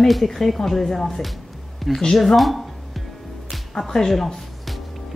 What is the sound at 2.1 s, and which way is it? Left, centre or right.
Speech, centre.